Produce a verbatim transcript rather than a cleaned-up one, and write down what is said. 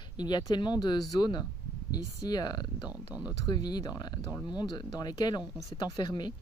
Il y a tellement de zones ici euh, dans, dans notre vie, dans, la, dans le monde, dans lesquelles on, on s'est enfermé.